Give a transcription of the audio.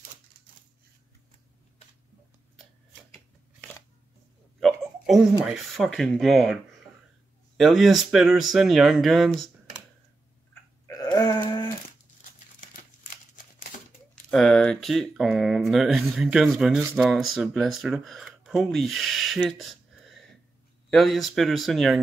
Oh my fucking god. Elias Pettersson, Young Guns. Ok, on a une Young Guns bonus dans ce blaster-là. Holy shit. Elias Pettersson, Young